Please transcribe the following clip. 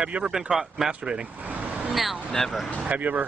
Have you ever been caught masturbating? No. Never. Have you ever